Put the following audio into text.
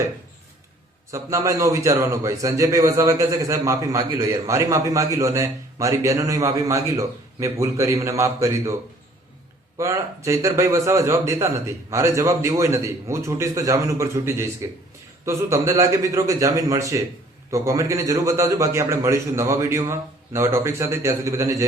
સપનામાં ન વિચારવાનું ભાઈ. સંજયભાઈ વસાવા કહે છે કે સાહેબ, માફી માગી લો યાર, મારી માફી માગી લો અને મારી બહેનોની માફી માગી લો, મેં ભૂલ કરી, મને માફ કરી દો. પણ ચૈતરભાઈ વસાવા જવાબ દેતા નથી. મારે જવાબ દેવોય નથી, હું છૂટીશ તો જામીન ઉપર છૂટી જઈશ કે. તો શું તમને લાગે મિત્રો કે જામીન મળશે? તો કોમેન્ટ કરીને જરૂર બતાવજો. બાકી આપણે મળીશું નવા વિડીયોમાં નવા ટોપિક સાથે, ત્યાં સુધી બધાને જય.